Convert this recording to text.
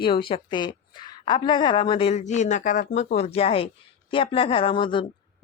येऊ शकते. आपल्या घरामधील जी नकारात्मक ऊर्जा आहे ती आपल्या घरामधून.